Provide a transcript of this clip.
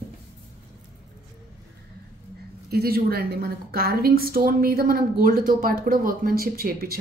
ఇది చూడండి, మనకు కార్వింగ్ స్టోన్ మీద మనం గోల్డ్తో పాటు కూడా వర్క్మెన్షిప్ చేయించాము.